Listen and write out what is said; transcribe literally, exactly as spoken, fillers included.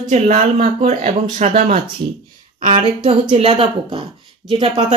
হচ্ছে লাল মাকড় এবং সাদা মাছি, আর একটা হচ্ছে লেদা পোকা, যেটা পাতা।